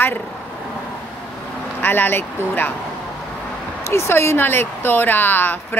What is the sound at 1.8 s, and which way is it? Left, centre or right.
Speech, left.